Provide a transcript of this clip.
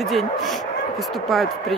День поступают в